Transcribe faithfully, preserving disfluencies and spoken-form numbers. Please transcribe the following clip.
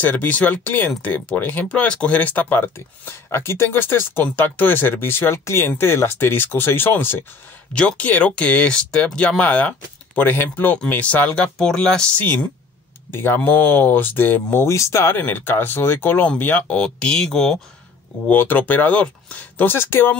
Servicio al cliente. Por ejemplo, a escoger esta parte. Aquí tengo este contacto de servicio al cliente del asterisco seiscientos once. Yo quiero que esta llamada, por ejemplo, me salga por la SIM, digamos de Movistar en el caso de Colombia, o Tigo u otro operador. Entonces, ¿qué vamos